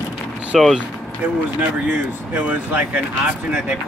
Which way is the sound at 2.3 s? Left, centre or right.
Right.